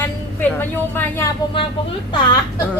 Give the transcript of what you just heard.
อันเป็นมาโยมายาบ่มาบ่ฮื้อตา